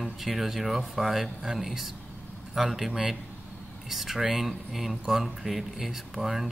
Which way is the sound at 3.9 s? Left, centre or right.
Centre.